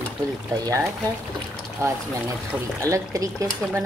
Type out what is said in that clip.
बिल्कुल तैयार है। आज मैंने थोड़ी अलग तरीके से बना।